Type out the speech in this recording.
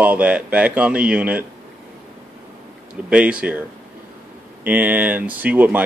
All that back on the unit, the base here, and see what my